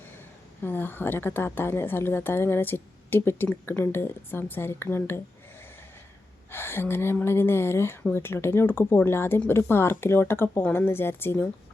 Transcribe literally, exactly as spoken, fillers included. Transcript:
അവരൊക്കെ താത്താനെ സല്ലു താത്താനെ ഇങ്ങനെ ചുറ്റി പറ്റി നിൽക്കുന്നുണ്ട്, സംസാരിക്കുന്നുണ്ട്. അങ്ങനെ നമ്മളിനി നേരെ വീട്ടിലോട്ട്. ഇനി എവിടേക്കും പോകണില്ല. ആദ്യം ഒരു പാർക്കിലോട്ടൊക്കെ പോകണമെന്ന് വിചാരിച്ചിരുന്നു.